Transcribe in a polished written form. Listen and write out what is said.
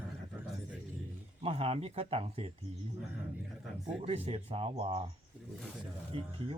มหามิคตังเศรษฐี ปุริเสสาวา อิทิ